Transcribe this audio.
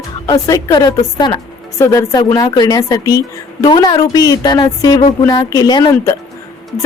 असे करत असताना सदरचा गुन्हा करण्यासाठी दोन आरोपी येतानाचे व गुन्हा केल्यानंतर.